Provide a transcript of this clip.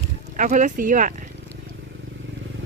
เอาคนละสีว่ะ